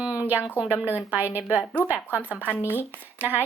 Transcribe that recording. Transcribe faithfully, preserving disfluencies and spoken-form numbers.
ยังคงดำเนินไปในแบบรูปแบบความสัมพันธ์นี้นะคะ